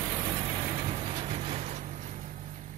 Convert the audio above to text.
(no speech)